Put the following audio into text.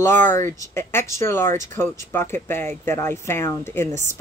Large, extra large Coach bucket bag that I found in the